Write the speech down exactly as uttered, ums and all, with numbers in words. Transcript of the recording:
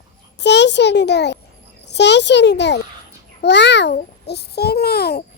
সেই সুন্দর, সেই সুন্দর। ওয়াও, ইসেলেল।